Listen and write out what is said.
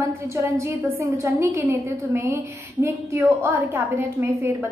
मंत्री चरणजीत सिंह चन्नी के नेतृत्व में नियुक्तियों और कैबिनेट में फेरबदल।